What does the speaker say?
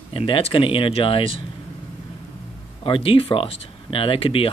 And that's going to energize our defrost. Now that could be a